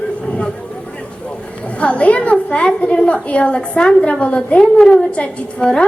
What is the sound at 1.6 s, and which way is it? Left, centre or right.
A woman's voice, left.